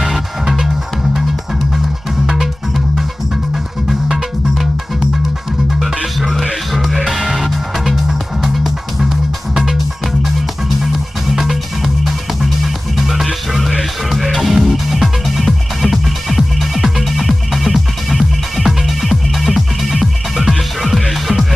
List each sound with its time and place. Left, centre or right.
0.0 s music: centre
2.2 s music: centre
4.1 s music: centre
10.9 s music: centre